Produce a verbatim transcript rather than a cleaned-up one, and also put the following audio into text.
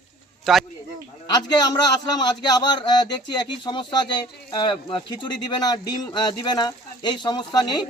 তো আজকে আমরা আসলাম, আজকে আবার আহ, দেখছি একই সমস্যা যে আহ, খিচুড়ি দিবে না, ডিম আহ, দিবে না, এই সমস্যা নিয়েই।